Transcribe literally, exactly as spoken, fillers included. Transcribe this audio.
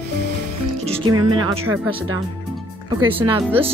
Just give me a minute, I'll try to press it down. Okay, so now this